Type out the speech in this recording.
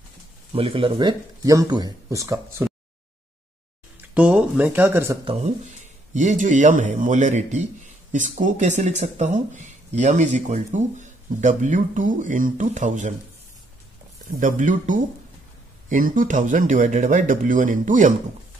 Molecular weight M2 है उसका। तो मैं क्या कर सकता हूं, ये जो m है मोलैरिटी, इसको कैसे लिख सकता हूं, m is equal to W2 into 1000, W2 into 1000 divided by W1 into M2।